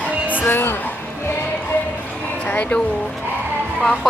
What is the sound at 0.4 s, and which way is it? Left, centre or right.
Speech, left.